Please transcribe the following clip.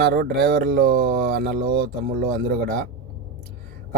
డ్రైవర్లు అన్నలు తమ్ముళ్ళు అందరూ కూడా.